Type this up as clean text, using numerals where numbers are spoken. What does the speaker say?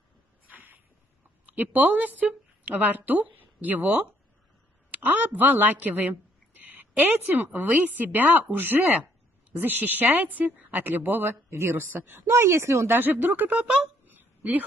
И полностью во рту его обволакиваем. Этим вы себя уже защищаете от любого вируса. Ну а если он даже вдруг и попал, легко.